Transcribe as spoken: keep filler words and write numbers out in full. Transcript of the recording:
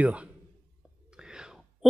Diyor.